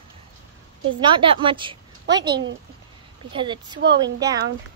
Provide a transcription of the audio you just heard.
There's not that much lightning because it's slowing down.